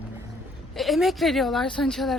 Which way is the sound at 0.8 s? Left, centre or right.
Centre.